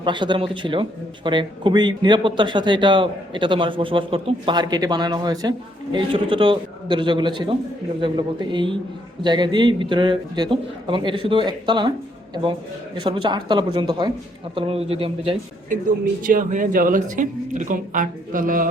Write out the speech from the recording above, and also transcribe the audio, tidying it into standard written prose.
প্রাসাদের মতো ছিল, করে খুবই নিরাপত্তার সাথে এটাতে মানুষ বসবাস করতো। পাহাড় কেটে বানানো হয়েছে। এই ছোট ছোট দরজাগুলো ছিল, দরজাগুলো বলতে এই জায়গা দিয়েই ভিতরে যেত। এবং এটা শুধু একতলা না, এবং এটা সর্বোচ্চ আটতলা পর্যন্ত হয়। আটতলা পর্যন্ত যদি আমরা যাই, একদম নিচে হয়ে যাওয়া লাগছে, এরকম আটতলা।